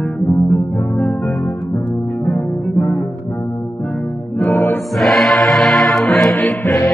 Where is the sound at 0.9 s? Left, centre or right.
Left.